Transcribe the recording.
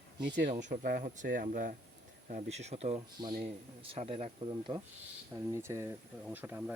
নিচের অংশটা হচ্ছে আমরা বিশেষত মানে ছাদের আগ পর্যন্ত নিচের অংশটা আমরা।